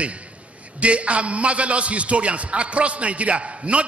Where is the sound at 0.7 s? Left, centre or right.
Right.